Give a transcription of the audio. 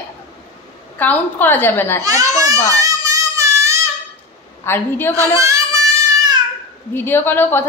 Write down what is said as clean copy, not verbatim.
Count করা যাবে না এতবার। আর ভিডিও কলেও কথা।